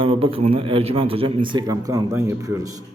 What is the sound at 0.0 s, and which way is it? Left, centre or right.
A man's voice, right.